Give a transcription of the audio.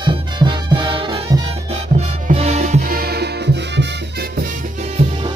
(no speech)